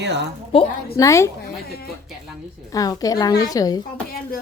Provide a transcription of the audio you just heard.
นี่เหรอ ปุ๊ไหน ไม่จะแกะลังเฉย อ้าวแกะลังเฉย ของพี่แอนเหลือ